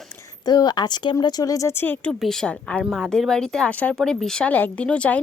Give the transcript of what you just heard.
তো আজকে আমরা চলে যাচ্ছি একটু বিশাল। আর মাদের বাড়িতে আসার পরে বিশাল একদিনও যাই।